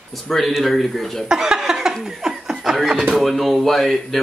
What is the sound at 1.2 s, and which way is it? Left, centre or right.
Chuckle, centre.